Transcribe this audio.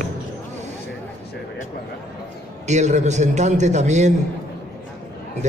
Y el representante también.